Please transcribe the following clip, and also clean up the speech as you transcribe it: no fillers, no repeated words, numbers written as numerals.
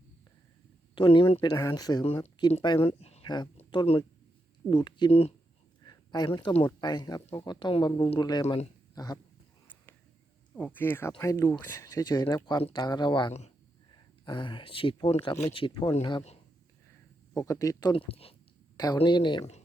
ต้นนี้มันเป็นอาหารเสริมครับ กินไปมันครับต้นมัน ดูดกิน ไปมันก็หมดไปครับเราก็ต้องบำรุงดูแลมันนะครับ โอเคครับ ให้ดูเฉยๆนะความต่างระหว่าง ฉีดพ่นกับไม่ฉีดพ่นครับ ปกติต้น แถวนี้เนี่ย